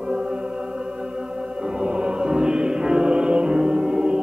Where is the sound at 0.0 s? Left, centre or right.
Centre.